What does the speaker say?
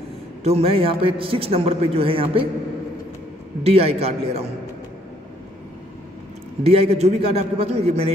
तो मैं यहाँ पे 6 नंबर पे जो है यहाँ पे DI card ले रहा हूँ। DI का जो भी कार्ड आपके पास में, ये मैंने।